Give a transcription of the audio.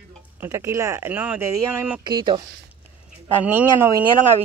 Aquí no, de día no hay mosquitos. Las niñas nos vinieron a visitar.